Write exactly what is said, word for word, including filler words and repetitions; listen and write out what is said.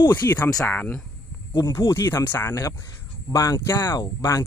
ผู้ที่ทำศาลกลุ่มผู้ที่ทำศาลนะครับ บางเจ้าบาง